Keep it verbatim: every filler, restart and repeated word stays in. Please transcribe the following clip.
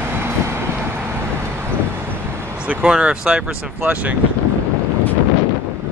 It's the corner of Cypress and Flushing.